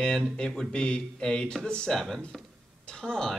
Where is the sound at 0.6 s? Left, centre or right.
Centre.